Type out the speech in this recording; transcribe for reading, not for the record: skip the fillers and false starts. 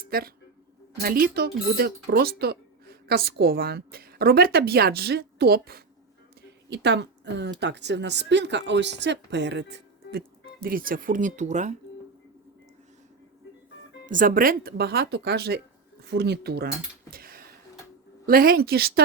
На літо буде просто казкова. Роберта Б'яджі, топ. І там, так, це в нас спинка, а ось це перед. Дивіться, фурнітура. За бренд багато каже фурнітура. Легенькі штани.